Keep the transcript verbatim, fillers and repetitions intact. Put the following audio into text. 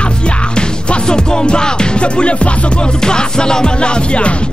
Mafia, façon combat, c'est pour les façons qu'on se passe à la malafia.